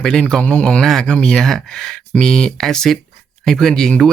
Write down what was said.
ไปเล่นกองน่งกองหน้าก็มีนะฮะ มีแอสซิสต์ให้เพื่อนยิงด้วย